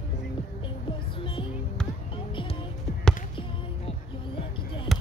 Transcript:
It works for me. Okay, your lucky day.